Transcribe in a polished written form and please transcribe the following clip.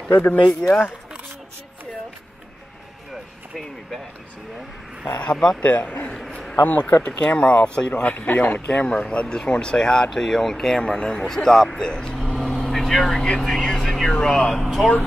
Good to meet you. It's good to meet you too. Yeah, she's paying me back. You see that? How about that? I'm going to cut the camera off so you don't have to be on the camera. I just want to say hi to you on camera and then we'll stop this. Did you ever get to using your torque?